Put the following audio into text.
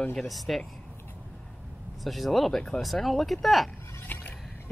And get a stick. So she's a little bit closer. Oh, look at that.